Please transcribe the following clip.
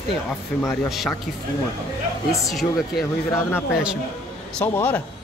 Tem, Aff, Maria, Shaq fuma. Esse jogo aqui é ruim virado na peste. Só uma hora?